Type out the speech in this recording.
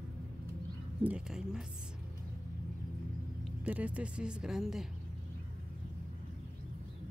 Y acá hay más. Pero este sí es grande.